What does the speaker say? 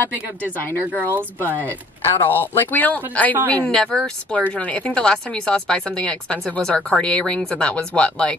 Not big of designer girls, but at all. Like we don't, we never splurge on it. I think the last time you saw us buy something expensive was our Cartier rings, and that was what, like